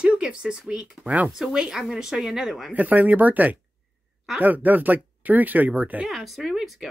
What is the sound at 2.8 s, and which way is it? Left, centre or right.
Speech, right.